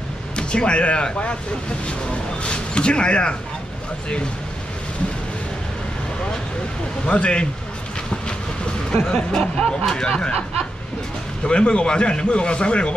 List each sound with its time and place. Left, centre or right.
0.4 s speech: left
2.4 s speech: left
7.1 s speech: left
9.0 s speech: left
11.4 s speech: left